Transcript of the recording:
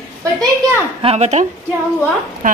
पता है क्या? हाँ बता। क्या हुआ? हाँ।